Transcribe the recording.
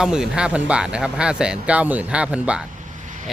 95,000 บาทนะครับ 595,000 บาท